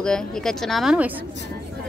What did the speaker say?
የቀጭን አማ ነው ወይስ?